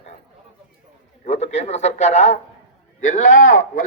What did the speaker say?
ಇವತ್ತು ಕೇಂದ್ರ ಸರ್ಕಾರ ಎಲ್ಲಾ.